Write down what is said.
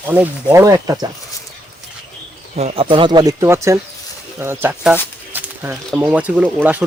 অনেক বড় একটা চাক। হ্যাঁ, আপনারা হয়তো বা দেখতে পাচ্ছেন চাকটা। হ্যাঁ, মৌমাছিগুলো ওড়া শুরু।